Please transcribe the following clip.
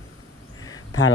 ถ้า